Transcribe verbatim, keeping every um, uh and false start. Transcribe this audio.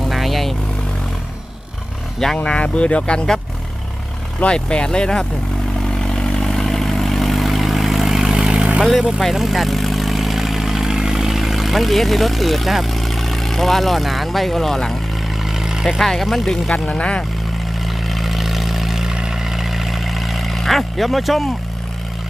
นาไง ยางนาเบอร์เดียวกันครับ ร้อยแปดเลยนะครับ มันเลยบ่ไปน้ำกัน มันดีที่รถอืดนะครับ เพราะว่าล้อหนานไว้ก็ล้อหลัง คล้ายๆกับมันดึงกันนะนะ อ่ะเดี๋ยวมาชม